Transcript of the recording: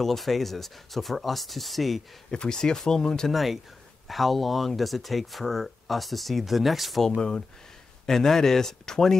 Of phases. So for us to see, if we see a full moon tonight, how long does it take for us to see the next full moon? And that is 20.